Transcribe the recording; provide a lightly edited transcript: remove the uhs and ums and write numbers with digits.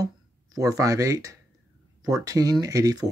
458-1484.